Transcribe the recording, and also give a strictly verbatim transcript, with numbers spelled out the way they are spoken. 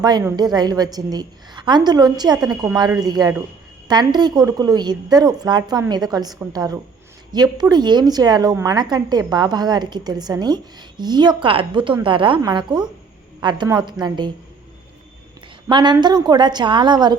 బొంబాయి నుండి రైలు వచ్చింది. అందులోంచి అతని కుమారుడు దిగాడు. తండ్రి కొడుకులు ఇద్దరు ప్లాట్ఫామ్ మీద కలుసుకుంటారు. ఎప్పుడు ఏమి చేయాలో మనకంటే బాబాగారికి తెలుసని ఈ యొక్క అద్భుతం ద్వారా మనకు అర్థమవుతుందండి. మనందరం కూడా చాలా వరకు.